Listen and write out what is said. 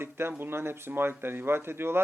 Malik'ten, bunların hepsi Malik'ten rivayet ediyorlar.